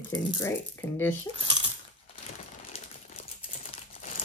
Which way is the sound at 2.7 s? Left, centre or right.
Centre.